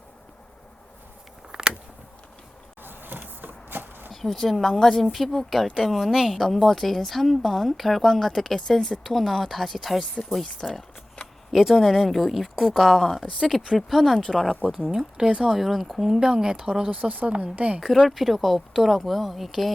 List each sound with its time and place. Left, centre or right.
1.5 s a sound: centre
2.8 s power windows: right
3.4 s chopping: right
4.1 s speech: centre
6.1 s speech: centre
6.4 s speech: centre
14.7 s speech: centre
16.9 s speech: right
17.7 s speech: centre